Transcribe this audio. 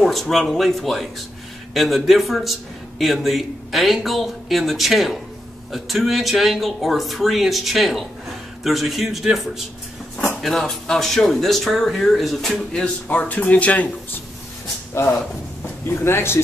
Running lengthways, and the difference in the angle in the channel, a 2-inch angle or a 3-inch channel, there's a huge difference. And I'll show you. This trailer here is our 2-inch angles. You can actually